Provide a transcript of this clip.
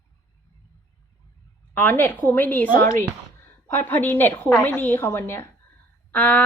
อ๋อ เน็ตครูไม่ดี sorry พอดีเน็ตครูไม่ดีค่ะวันเนี้ย